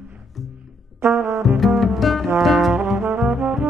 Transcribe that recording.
(no speech)